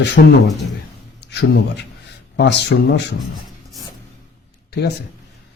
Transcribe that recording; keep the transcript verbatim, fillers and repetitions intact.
শূন্যবার যাবে, শূন্যবার, পাঁচ শূন্য শূন্য, ঠিক আছে।